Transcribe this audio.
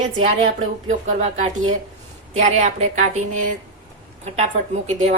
જ્યારે આપણે ઉપયોગ કરવા કાઢીએ ત્યારે આપણે કાઢીને ફટાફટ મૂકી દેવા.